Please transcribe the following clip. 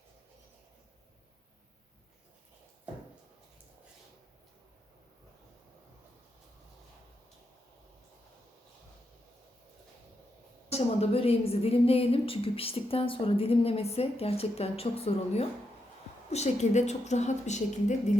Aşamada böreğimizi dilimleyelim. Çünkü piştikten sonra dilimlemesi gerçekten çok zor oluyor. Bu şekilde çok rahat bir şekilde.